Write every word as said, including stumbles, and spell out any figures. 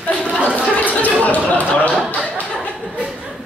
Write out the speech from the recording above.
뭐라고?